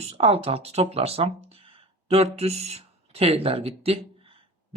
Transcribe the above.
6 6 toplarsam 400 T'ler gitti.